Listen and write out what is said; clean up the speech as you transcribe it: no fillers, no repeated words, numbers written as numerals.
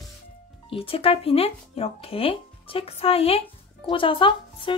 이 책갈피는 이렇게 책 사이에 꽂아서 쓸